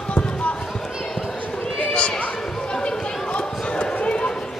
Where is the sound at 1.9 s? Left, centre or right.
Left.